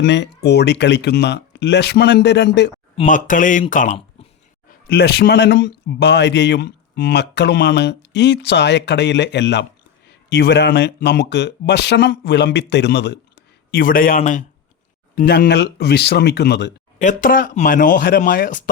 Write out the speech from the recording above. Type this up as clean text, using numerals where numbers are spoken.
തന്നെ ഓടിക്കളിക്കുന്ന ലക്ഷ്മണന്റെ രണ്ട് മക്കളെയും കാണാം. ലക്ഷ്മണനും ഭാര്യയും മക്കളുമാണ് ഈ ചായക്കടയിലെ എല്ലാം. ഇവരാണ് നമുക്ക് ഭക്ഷണം വിളമ്പിത്തരുന്നത്. ഇവിടെയാണ് ഞങ്ങൾ വിശ്രമിക്കുന്നത്. എത്ര മനോഹരമായ.